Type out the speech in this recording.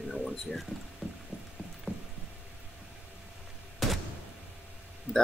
No one's here.